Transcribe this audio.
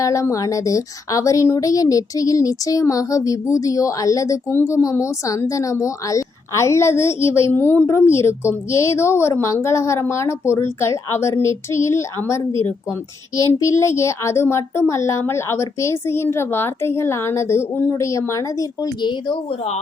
அடையாளமானது அவரினுடைய நெற்றியில் நிச்சயமாக விபூதியோ அல்லது குங்குமமோ சந்தனமோ அல்லது இவை மூன்றும் இருக்கும். ஏதோ ஒரு மங்களகரமான பொருட்கள் அவர் நெற்றியில் அமர்ந்திருக்கும். என் பிள்ளையே, அது மட்டுமல்லாமல் அவர் பேசுகின்ற வார்த்தைகளானது உன்னுடைய மனதிற்குள் ஏதோ ஒரு.